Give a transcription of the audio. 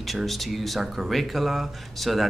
Teachers to use our curricula so that